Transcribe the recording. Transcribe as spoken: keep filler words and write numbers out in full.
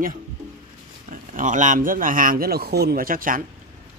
Nhá. Họ làm rất là hàng rất là khôn và chắc chắn.